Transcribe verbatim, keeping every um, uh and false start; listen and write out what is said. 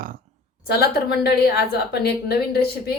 चला तर मंडळी, आज आपण एक नवीन रेसिपी.